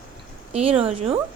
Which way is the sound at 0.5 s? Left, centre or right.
Right.